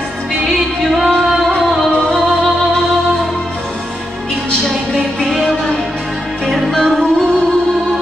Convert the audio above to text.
Цветет и чайкой белой перламутровой.